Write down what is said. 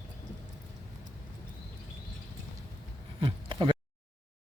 Okay.